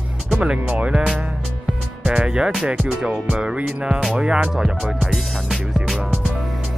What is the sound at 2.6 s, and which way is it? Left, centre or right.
Music, right.